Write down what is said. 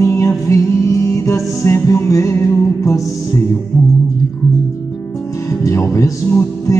Minha vida sempre o meu passeio público e ao mesmo tempo.